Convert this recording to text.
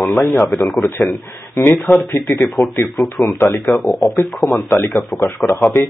অনলাইনে আবেদন করেছেন। মেধার ভিত্তিতে ভর্তির প্রথম তালিকা ও অপেক্ষমান তালিকা প্রকাশ করা হবে।